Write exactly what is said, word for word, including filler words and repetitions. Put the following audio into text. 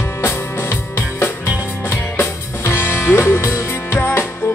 古びた。